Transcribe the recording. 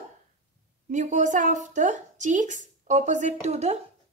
mucosa of the cheeks opposite to the